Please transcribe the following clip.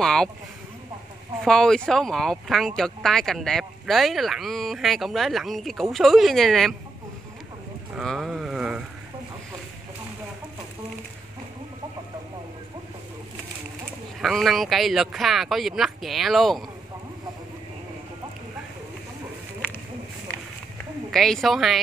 1, phôi số 1, thân trực tay cành đẹp, đế nó lặn hai cọng đế lặn cái củ sứ vậy nha anh em. Thân năng cây lực ha, có dịp lắc nhẹ luôn. Cây số 2.